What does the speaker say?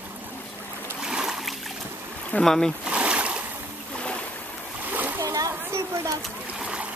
Hi, Mommy. Okay, now it's super dusty.